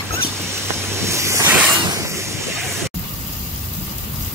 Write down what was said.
(no speech)